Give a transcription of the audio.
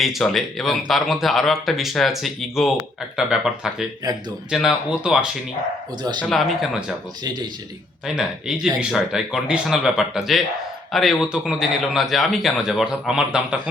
চলে। এবং তার মধ্যে আরো একটা বিষয় আছে, ইগো একটা ব্যাপার থাকে। একদম। যে না, ও তো আসেনি, ও তো আসেনি, তাহলে আমি কেন যাব? সেটাই সেটাই। তাই না? এই যে বিষয়টা, এই কন্ডিশনাল ব্যাপারটা যে আরে ও তো কোনোদিন এলো না, যে আমি কেন যাব, অর্থাৎ আমার দামটা।